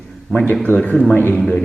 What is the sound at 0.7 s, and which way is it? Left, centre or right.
Speech, left.